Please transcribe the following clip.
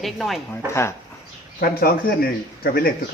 เด็กน้อย หอยทาก ฝันสองคืนนี่ก็เป็นเลขตัว